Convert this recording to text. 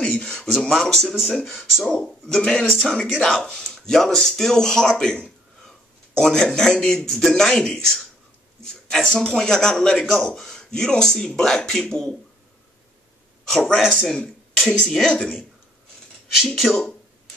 He was a model citizen. So the man is time to get out. Y'all are still harping on that the 90s. At some point, y'all got to let it go. You don't see black people harassing Casey Anthony. She killed.